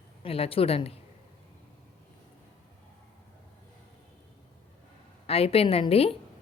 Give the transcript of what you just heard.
ఇలా చూడండి, అయిపోయిందండి.